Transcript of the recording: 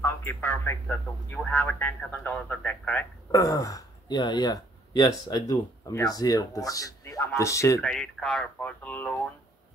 Okay, perfect, sir. So you have a $10,000 of debt, correct? Yeah. Yes, I do. I'm just here. So what is the amount shit. In credit card or personal loan?